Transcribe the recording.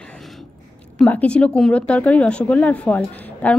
বাকি ছিল কুমড়োর তরকারি, রসগোল্লা আর ফল। তার।